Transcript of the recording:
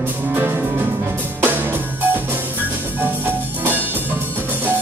(no speech)